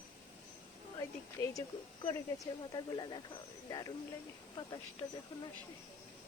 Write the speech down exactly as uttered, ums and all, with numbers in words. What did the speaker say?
ওই দিকটা এই যে করে গাছের পাতাগুলা দেখা দারুণ লাগে বাতাসটা যখন আসে।